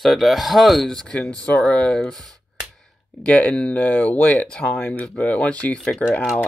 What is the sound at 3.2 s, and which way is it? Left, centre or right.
Speech, centre.